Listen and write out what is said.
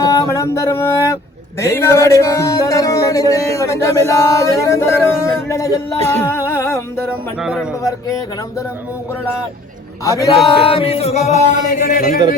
வளம் தரும் தெய்வ வடிவம் தரும் வஞ்சமில்லா ஜனம் தரும் வெள்ளனையெல்லாம் தரும் மண்பவர்க்கே கணம் தரும் பூங்குழலால் அபிராமி சுகவாணி.